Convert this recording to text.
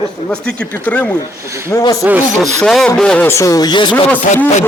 Просто настільки підтримуємо. Ми вас любимо. Слава Богу, что есть Ми вас любимо.